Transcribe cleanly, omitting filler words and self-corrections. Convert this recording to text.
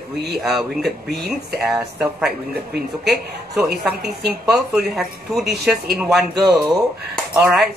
Winged beans, stir-fried winged beans. Okay, so it's something simple. So you have two dishes in one go. Alright.